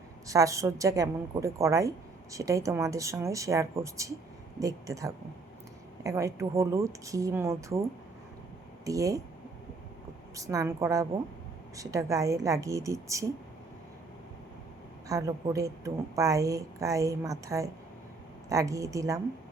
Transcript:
সাজসজ্জা কেমন করে করাই সেটাই তোমাদের সঙ্গে শেয়ার করছি, দেখতে থাকো। একবার একটু হলুদ, ঘি, মধু দিয়ে স্নান করাবো, সেটা গায়ে লাগিয়ে দিচ্ছি। ভালো করে একটু পায়ে, গায়ে, মাথায় লাগিয়ে দিলাম।